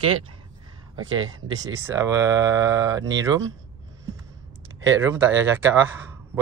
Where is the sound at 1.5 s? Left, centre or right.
Centre.